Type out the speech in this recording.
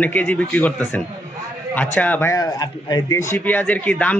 KG বিক্রি করতেছেন। আচ্ছা ভাইয়া, দেশি পেঁয়াজের কি দাম?